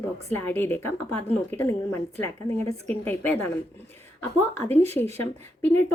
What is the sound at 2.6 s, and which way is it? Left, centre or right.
Speech, right.